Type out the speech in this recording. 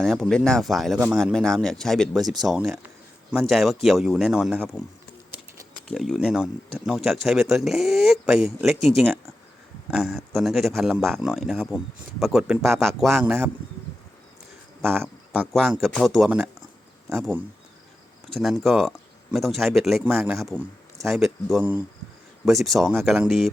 นะครับผมเล่นหน้าฝายแล้วก็มางานแม่น้ำเนี่ยใช้เบ็ดเบอร์ 12เนี่ย มั่นใจว่าเกี่ยวอยู่แน่นอนนะครับผม เกี่ยวอยู่แน่นอน นอกจากใช้เบ็ดตัวเล็กไปเล็กจริงๆอ่ะ ตอนนั้นก็จะพันลำบากหน่อยนะครับผมปรากฏเป็นปลาปากกว้างนะครับ ปากกว้างเกือบเท่าตัวมันนะครับผม เพราะฉะนั้นก็ไม่ต้องใช้เบ็ดเล็กมากนะครับผมใช้เบ็ดดวง เบอร์ 12อ่ะกำลังดี